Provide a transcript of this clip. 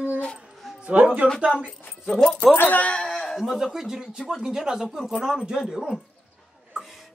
Wowe ugenda utambwe. Wowe umaze kwigira ikigo, ngenda ndaza kwirukana hano ugende, urumva?